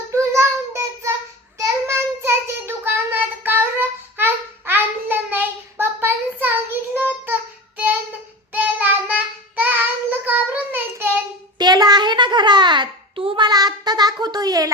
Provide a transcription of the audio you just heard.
तू लावून द्यायचं तेल माणसाच्या दुकानात का बरं आणलं नाही? पप्पाने सांगितलं होतं तेल तेल आणा, तर आणलं का बरं नाही तेल? तेल आहे ना घरात. तू मला आत्ता दाखवतो. ये.